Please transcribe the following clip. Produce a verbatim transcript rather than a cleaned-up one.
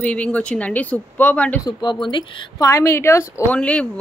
Weaving వచ్చిందండి. Superb అంటే superb ఉంది. Five metres only.